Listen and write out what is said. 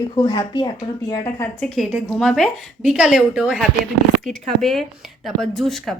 খুব হ্যাপি, এখনও পেয়ারাটা খাচ্ছে, খেয়ে ঘুমাবে। বিকালে উঠেও happy happy biscuit খাবে, তারপর জুস খাবে।